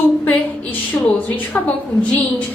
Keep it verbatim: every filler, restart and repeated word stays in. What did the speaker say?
Super estiloso. Gente, fica bom com jeans,